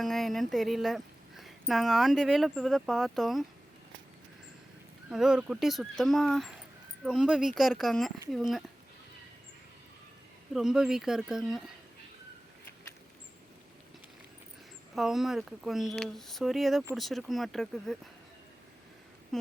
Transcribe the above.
என்னன்னு தெரியல. நாங்கள் ஆண்டி வேலை இப்போ தான் பார்த்தோம். அதோ ஒரு குட்டி சுத்தமாக ரொம்ப வீக்காக இருக்காங்க. இவங்க ரொம்ப வீக்காக இருக்காங்க. பாவமாக இருக்குது. கொஞ்சம் சொறி ஏதோ பிடிச்சிருக்க மாட்டிருக்குது.